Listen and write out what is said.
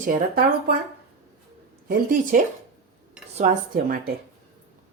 છે. રતાળું પણ હેલ્ધી છે સ્વાસ્થ્ય માટે.